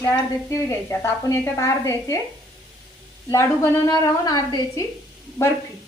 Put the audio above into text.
अर्धे तीळ घ्यायचे. आता आपण याच्यात अर्ध्याचे लाडू बनवणार आहोत, अर्ध्याची बर्फी.